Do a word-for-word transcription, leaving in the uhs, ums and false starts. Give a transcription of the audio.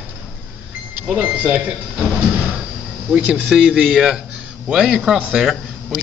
Hold up a second. We can see the, uh, way across there, we